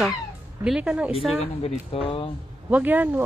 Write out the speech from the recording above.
Bili ka ng isa. Bili ka ng ganito. Wag yan.